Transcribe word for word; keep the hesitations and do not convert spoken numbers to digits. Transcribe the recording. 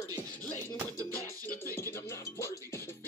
Laden with the passion of thinking I'm not worthy.